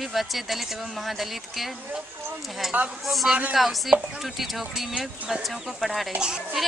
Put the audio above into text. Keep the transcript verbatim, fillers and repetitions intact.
बच्चे दलित एवं महादलित के हैं। सेविका उसी टूटी झोपड़ी में बच्चों को पढ़ा रही है।